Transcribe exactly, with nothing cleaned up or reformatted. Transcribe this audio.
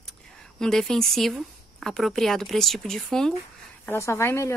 Um defensivo apropriado para esse tipo de fungo. Ela só vai melhorar.